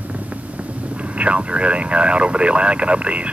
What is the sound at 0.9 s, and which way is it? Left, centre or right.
Speech, right.